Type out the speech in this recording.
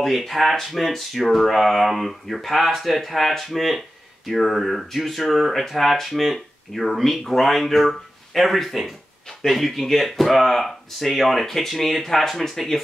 The attachments, your pasta attachment, your juicer attachment, your meat grinder, everything that you can get, say on a KitchenAid attachments that you